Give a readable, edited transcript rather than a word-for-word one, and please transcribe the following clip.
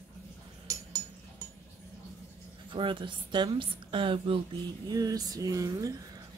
For the stems, I will be using